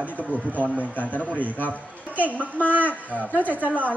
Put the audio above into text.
นีตำรวจภูธรเมืองกาญจนบุรีครับ เก่งมากๆ นอกจากจะหล่อ